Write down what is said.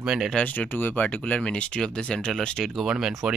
Attached to a particular ministry of the central or state government. For